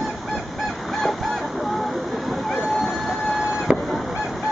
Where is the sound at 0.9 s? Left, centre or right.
Centre.